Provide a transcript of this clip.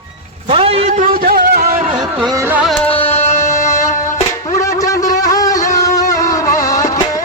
बाई तुझ्या आरतीला पुढं चंद्र आला उभा.